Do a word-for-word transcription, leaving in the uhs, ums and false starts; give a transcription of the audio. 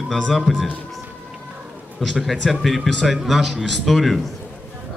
На Западе, то, что хотят переписать нашу историю.